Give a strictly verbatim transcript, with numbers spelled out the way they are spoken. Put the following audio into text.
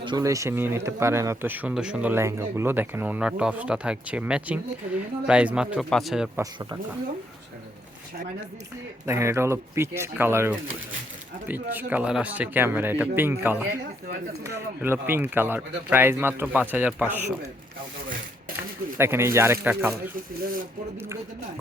চলে এসে নিয়ে নিতে পারেন এত সুন্দর সুন্দর লেহেঙ্গাগুলো। দেখেন, ওনার টপসটা থাকছে ম্যাচিং, প্রাইস মাত্র পাঁচ হাজার পাঁচশো টাকা। দেখেন, এটা হলো পিচ কালারের উপর, পিচ কালার আসছে ক্যামেরা, এটা পিঙ্ক কালার, এটা হলো pink colour, price মাত্র পাঁচ হাজার পাঁচশো। দেখেন, এই যে আরেকটা কালার।